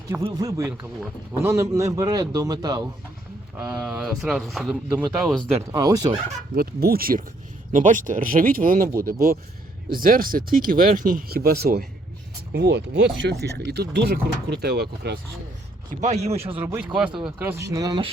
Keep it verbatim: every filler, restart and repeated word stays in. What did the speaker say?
Ви- Вибоїнка, вот. Воно не, не бере до металу. А, сразу, що до, до металу здерто. А, ось о, от був чирк. Ну, бачите, ржавіть воно не буде, бо здерся тільки верхній хіба слой. Вот, вот в чому фішка. І тут дуже кру- круте лакокрасочне. Хіба їм що зробити класно красочне на, на.